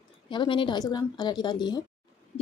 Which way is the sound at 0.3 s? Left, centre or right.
Centre.